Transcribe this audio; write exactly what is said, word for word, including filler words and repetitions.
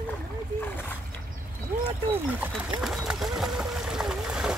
Молодец. Вот умничка. Да, давай, давай, давай, давай.